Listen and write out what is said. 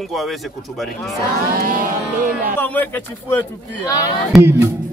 Mungu aweze kutubariki sote. Mweke chifu wetu pia. Mbili.